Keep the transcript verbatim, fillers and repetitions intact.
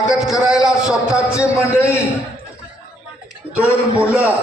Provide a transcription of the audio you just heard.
स्वागत करायला स्वतःची मंडळी, दोन मुलं.